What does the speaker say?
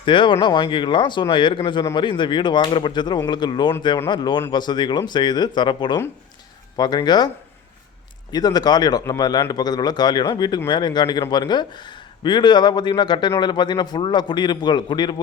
தேவைன்னா வாங்கிக்கலாம். ஸோ நான் ஏற்கனவே சொன்ன மாதிரி இந்த வீடு வாங்குற பட்சத்தில் உங்களுக்கு லோன் தேவைன்னா லோன் வசதிகளும் செய்து தரப்படும். பார்க்குறீங்க, இது அந்த காலி இடம், நம்ம லேண்டு பக்கத்தில் உள்ள காலி இடம். வீட்டுக்கு மேலே எங்கே காணிக்கிறோம் பாருங்கள். வீடு அதான் பார்த்தீங்கன்னா கட்டை நுழையில் பார்த்தீங்கன்னா ஃபுல்லாக குடியிருப்புகள்.